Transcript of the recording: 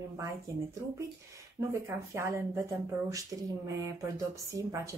Mirëmbajtjen e trupit. Nuk e kam fjalën vetëm për ushtrime, për dobësim, pra që.